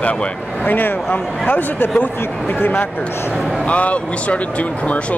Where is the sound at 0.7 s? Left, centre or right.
Left.